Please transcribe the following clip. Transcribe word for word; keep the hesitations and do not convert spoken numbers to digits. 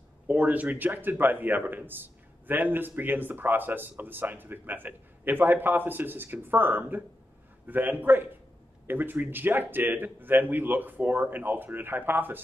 or it is rejected by the evidence, then this begins the process of the scientific method. If a hypothesis is confirmed, then great. If it's rejected, then we look for an alternate hypothesis.